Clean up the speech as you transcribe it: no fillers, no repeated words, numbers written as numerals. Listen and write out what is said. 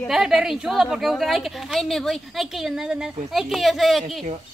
Usted es el berrinchudo porque usted, ay, que, ay, me voy, ay, que yo no hago nada, ay, que yo soy aquí.